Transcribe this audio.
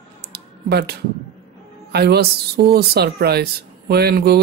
But I was so surprised when Google